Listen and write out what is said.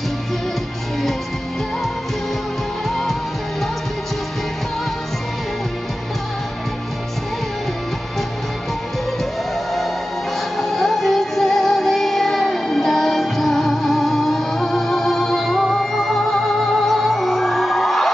Through the tears, love you more than those bitches before. Say you remember, say you remember me, baby. I love you till the end of time.